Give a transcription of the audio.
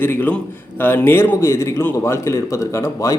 எதிரிகளும் நேர்முக எதிரிகளும் உங்கள் வாழ்க்கையில் இருப்பதற்கான வாய்ப்பு.